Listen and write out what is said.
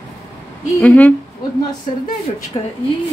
І одна серделючка, і.